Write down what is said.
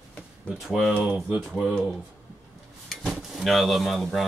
The 12, the 12. You know I love my LeBron.